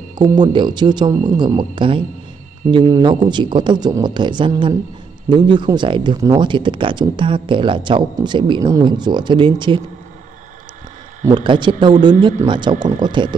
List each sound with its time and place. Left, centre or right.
0.2 s speech: centre
11.3 s speech: centre